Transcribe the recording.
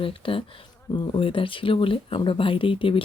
একটা ওয়েদার ছিল বলে আমরা বাইরেই টেবিল।